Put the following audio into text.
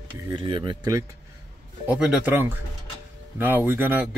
You hear me click. Open the trunk. Now we're gonna